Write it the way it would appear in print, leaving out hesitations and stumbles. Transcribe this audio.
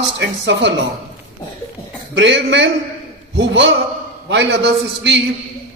And suffer long. Brave men who work while others sleep.